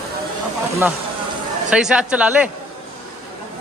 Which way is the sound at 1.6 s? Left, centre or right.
Centre.